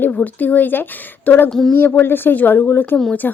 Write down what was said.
ভর্তি হয়ে যায়। তো ওরা ঘুমিয়ে পড়লে সেই জলগুলোকে মোছা।